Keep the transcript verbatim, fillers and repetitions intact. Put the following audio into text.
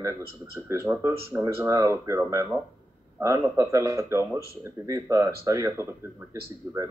Έκδοση του ψηφίσματος. Νομίζω είναι ολοκληρωμένο. Αν θα θέλατε όμως, επειδή θα σταλεί αυτό το ψήφισμα και στην κυβέρνηση,